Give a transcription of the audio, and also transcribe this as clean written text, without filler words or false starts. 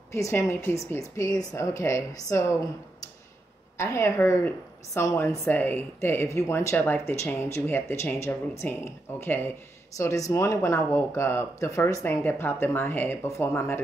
Peace, family, peace, peace, peace. Okay, so I had heard someone say that if you want your life to change, you have to change your routine, okay? So this morning when I woke up, the first thing that popped in my head before my